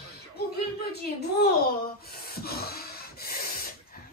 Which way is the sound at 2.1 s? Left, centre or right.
Left.